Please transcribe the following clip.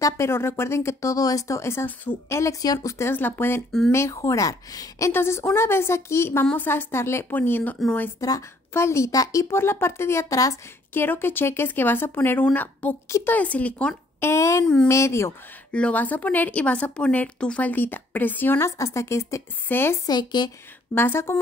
Pero recuerden que todo esto es a su elección, ustedes la pueden mejorar. Entonces, una vez aquí vamos a estarle poniendo nuestra faldita y por la parte de atrás quiero que cheques que vas a poner una poquito de silicón en medio. Lo vas a poner y vas a poner tu faldita. Presionas hasta que este se seque. Vas a